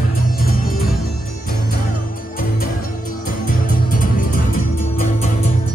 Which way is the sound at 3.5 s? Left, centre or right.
Left.